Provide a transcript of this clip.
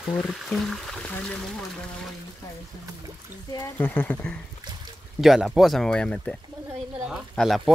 ¿Por qué? Yo a la poza me voy a meter. A la poza.